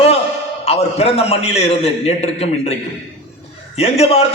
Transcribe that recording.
அவர் பிறந்த மண்ணிலே இருந்தேன் நேற்றுக்கும் இன்றைக்கும். எங்கு பார்த்தாலும்.